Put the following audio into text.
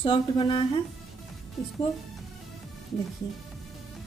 Soft बना है। इसको देखिए।